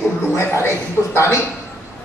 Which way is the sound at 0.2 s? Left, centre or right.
Left.